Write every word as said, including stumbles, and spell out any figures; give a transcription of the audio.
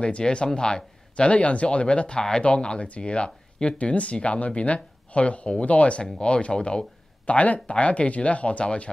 哋自己心態，就係咧有陣時我哋俾得太多壓力自己啦，要短時間裏邊咧去好多嘅成果去儲到。但係咧，大家記住咧，學習係長。